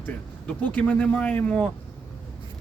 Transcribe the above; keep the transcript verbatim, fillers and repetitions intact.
Допоки ми не маємо.